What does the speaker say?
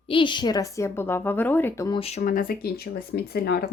І ще раз я була в Аврорі, тому що в мене закінчилась міцелярна.